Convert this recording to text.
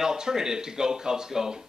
Alternative to Go Cubs Go.